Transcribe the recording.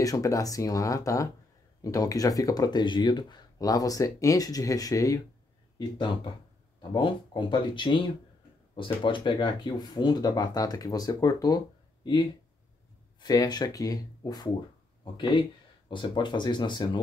Deixa um pedacinho lá, tá? Então aqui já fica protegido. Lá você enche de recheio e tampa, tá bom? Com um palitinho, você pode pegar aqui o fundo da batata que você cortou e fecha aqui o furo, ok? Você pode fazer isso na cenoura.